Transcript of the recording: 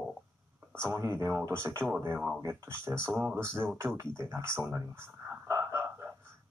その日に電話を落として、今日電話をゲットして、その留守電を今日聞いて泣きそうになりました。